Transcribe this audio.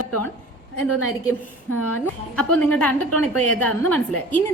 Tone എന്തോന്നായിരിക്കും? അപ്പോൾ നിങ്ങളുടെ under tone ഇപ്പോൾ ഏതാണെന്ന് മനസ്സിലായി. ഇനി.